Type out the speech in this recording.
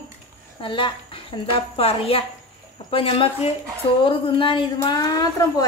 നല്ല എന്താ പറയുക. അപ്പം ഞമ്മക്ക് ചോറ് തിന്നാൻ ഇത് മാത്രം പോരാ.